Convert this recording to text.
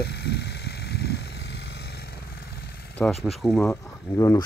Tash me shku me ngrënë.